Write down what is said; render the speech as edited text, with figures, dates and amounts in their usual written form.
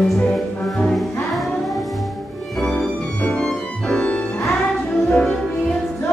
Take my hand and you look at me as